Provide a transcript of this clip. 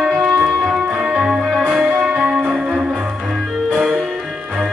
(no speech)